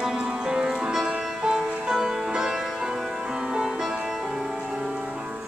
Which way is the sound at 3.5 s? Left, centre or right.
Centre.